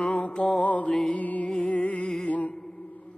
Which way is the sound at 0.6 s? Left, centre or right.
Left.